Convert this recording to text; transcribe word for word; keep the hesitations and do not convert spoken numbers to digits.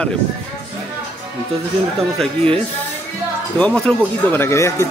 Barrio. Entonces siempre estamos aquí, ¿ves? Te voy a mostrar un poquito para que veas qué